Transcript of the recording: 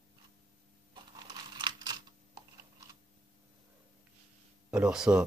Alors ça,